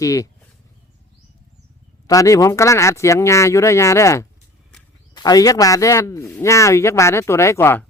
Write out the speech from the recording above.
ตอนนี้ผมกำลังอัดเสียงยาอยู่ด้วยยาเด้อ เอาอีกจักบาทเด้อยาเอาอีกจักบาทเด้อตัวใดก่อน